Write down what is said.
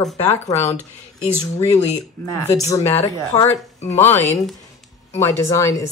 Her background is really matte. The dramatic part. My design is